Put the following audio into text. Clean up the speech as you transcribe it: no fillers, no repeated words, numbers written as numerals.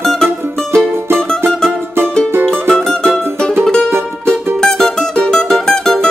(no speech)